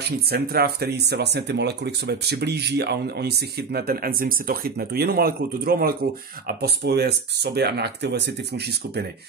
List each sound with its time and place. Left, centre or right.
0.3 s speech: right